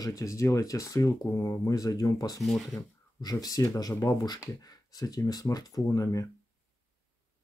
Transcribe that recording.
Сделайте ссылку, мы зайдем посмотрим. Уже все, даже бабушки с этими смартфонами.